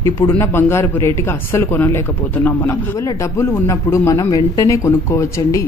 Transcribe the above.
ఇప్పుడున్న బంగారపు రేటుకి అస్సలు కొనలేకపోతున్నాం మనం. అందువల్ల డబ్బులు ఉన్నప్పుడు మనం వెంటనే కొనుక్కోవచ్చండి.